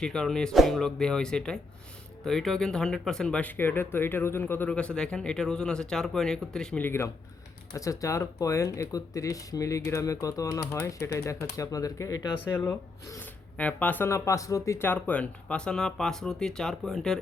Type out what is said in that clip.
কারণে spring lock দেওয়া হয়েছে এটাই। তো এটাও কিন্তু 100% 22 ক্যারেটের। তো এটার ওজন কতটুকু আছে দেখেন, এটার ওজন আছে 4.31 মিলিগ্রাম। আচ্ছা, 4.31 মিলিগ্রামে কত আনা হয় সেটাই দেখাচ্ছি আপনাদেরকে। এটা আছে হলো 5 আনা 5 রতি 4 পয়েন্ট, 5 আনা 5 রতি 4 পয়েন্টের।